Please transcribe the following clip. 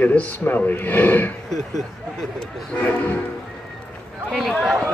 It is smelly. Haley.